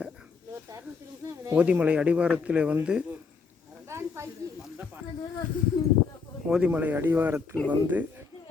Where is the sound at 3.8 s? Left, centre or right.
Right.